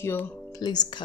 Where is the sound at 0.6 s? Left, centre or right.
Left.